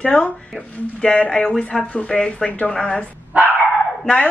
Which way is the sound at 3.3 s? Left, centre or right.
Right.